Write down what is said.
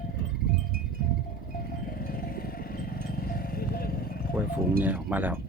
ควายฝูงใหญ่ออกมาแล้ว